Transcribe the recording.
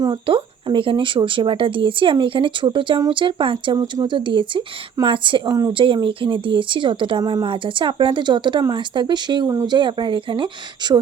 মতো আমি এখানে সর্ষে বাটা দিয়েছি। আমি এখানে ছোটো চামচের 5 চামচ মতো দিয়েছি। মাছ অনুযায়ী আমি এখানে দিয়েছি যতটা আমার মাছ আছে। আপনাদের যতটা মাছ থাকবে সেই অনুযায়ী আপনার এখানে।